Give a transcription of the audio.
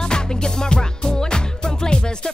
Hop and gets my rock on. From flavors to